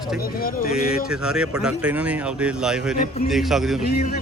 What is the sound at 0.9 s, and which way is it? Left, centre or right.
Speech, centre.